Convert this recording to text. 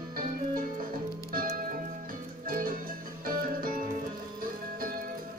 (no speech)